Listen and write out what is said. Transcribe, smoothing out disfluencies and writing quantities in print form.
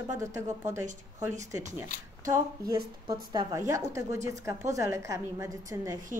Trzeba do tego podejść holistycznie. To jest podstawa. Ja u tego dziecka poza lekami medycyny